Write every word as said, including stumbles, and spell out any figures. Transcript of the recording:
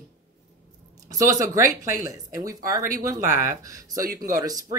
So it's a great playlist, and we've already went live. So you can go to Spreaker.